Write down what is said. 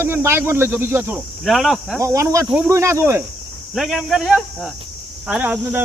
Bike બંધ લઈ જાઓ, બીજી વાત છોડો. જાડો. વાનું આ ઠોબડું ના જોવે. લે, કેમ કરશે? અરે આજનો.